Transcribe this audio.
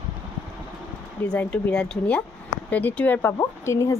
ডিজাইনটো বিৰাট ধুনীয়া, ৰেডি টু ৱেৰ পাব 3000।